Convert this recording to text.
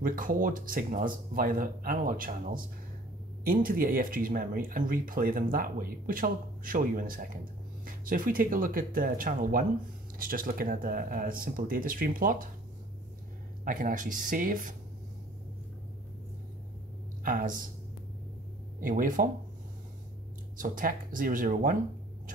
Record signals via the analog channels into the AFG's memory and replay them that way, which I'll show you in a second. So if we take a look at channel 1, it's just looking at a simple data stream plot. I can actually save as a waveform. So Tech 001,